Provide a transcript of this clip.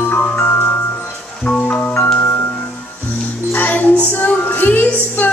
And so peaceful.